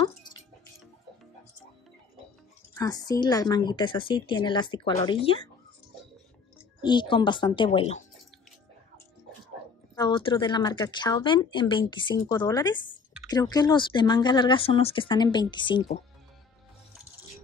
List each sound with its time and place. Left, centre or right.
2.7 s speech: centre
6.8 s speech: centre
9.9 s speech: centre